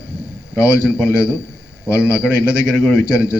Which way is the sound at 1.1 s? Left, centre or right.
Left.